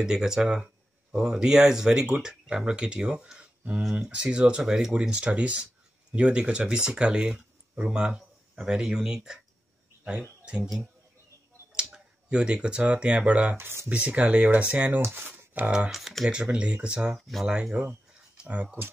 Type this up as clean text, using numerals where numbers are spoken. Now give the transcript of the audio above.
दिएको छ हो। रिया is very good, राम्रो केटी हो। She is also very good in studies. यो दिएको छ विशिकाले रुमाल, भेरी युनिक है थिङ्किङ। यो दिएको छ। त्यहाँबाट विशिकाले एउटा सानो लेटर पनि लेखेको छ मलाई हो।